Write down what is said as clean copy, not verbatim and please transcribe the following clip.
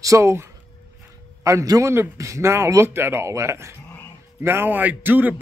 So I'm doing the, now I looked at all that. Now I do the